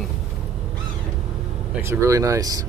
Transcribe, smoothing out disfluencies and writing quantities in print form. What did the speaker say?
Makes it really nice.